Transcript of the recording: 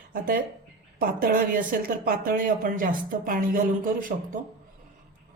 आता पातळ हवी असेल तर पातळही आपण जास्त पाणी घालून करू शकतो.